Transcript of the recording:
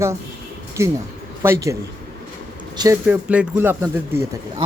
কিনা পাইকারি, সেই প্লেটগুলো আপনাদের দিয়ে থাকে।